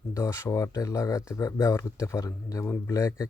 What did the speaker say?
10 ওয়াটে লাগাতে ব্যবহার করতে পারেন। যেমন ব্ল্যাক।